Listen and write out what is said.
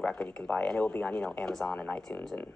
Record you can buy, and it will be on Amazon and iTunes and